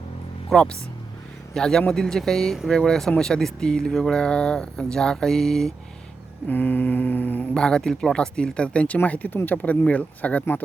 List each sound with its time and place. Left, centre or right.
0.5 s speech: centre
6.5 s speech: left
7.5 s speech: centre